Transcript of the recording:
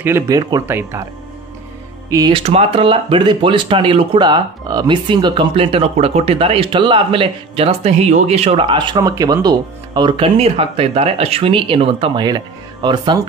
ಹೇಳಿ ಬೇಡ್ಕೊಳ್ತಾ ಇದ್ದಾರೆ. ಈ ಇಷ್ಟು ಮಾತ್ರ ಅಲ್ಲ, ಬಿಡದಿ ಪೊಲೀಸ್ ಠಾಣೆಯಲ್ಲೂ ಕೂಡ ಮಿಸ್ಸಿಂಗ್ ಕಂಪ್ಲೇಂಟ್ ಅನ್ನು ಕೂಡ ಕೊಟ್ಟಿದ್ದಾರೆ. ಇಷ್ಟೆಲ್ಲ ಆದಮೇಲೆ ಜನಸ್ನೇಹಿ ಯೋಗೇಶ್ ಅವರ ಆಶ್ರಮಕ್ಕೆ ಬಂದು ಅವರು ಕಣ್ಣೀರು ಹಾಕ್ತಾ ಇದ್ದಾರೆ. ಅಶ್ವಿನಿ ಎನ್ನುವಂಥ ಮಹಿಳೆ ಅವರ ಸಂಕಟ.